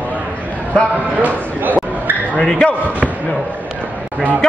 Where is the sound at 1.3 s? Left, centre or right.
Right.